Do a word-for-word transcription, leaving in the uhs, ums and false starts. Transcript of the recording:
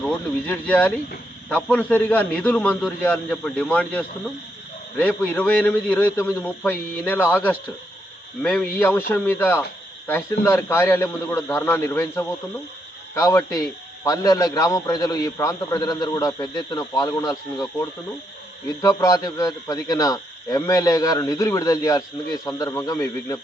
రోడ్ను visit చేయాలి, తప్పనిసరిగా నిధులు మంజూరు చేయాలని చెప్పి డిమాండ్ చేస్తున్నాం. రేపు ఇరవై ఎనిమిది, ఇరవై తొమ్మిది, ముప్పై ఈ నెల ఆగస్టు మేము ఈ అంశం మీద తహసీల్దార్ కార్యాలయం ముందు కూడా ధర్నా నిర్వహించబోతున్నాం. కాబట్టి పల్లెల గ్రామ ప్రజలు, ఈ ప్రాంత ప్రజలందరూ కూడా పెద్ద ఎత్తున పాల్గొనాల్సిందిగా కోరుతున్నాం. యుద్ధ ప్రాతిపదికన ఎమ్మెల్యే గారు నిధులు విడుదల చేయాల్సిందిగా ఈ సందర్భంగా మీ విజ్ఞప్తి.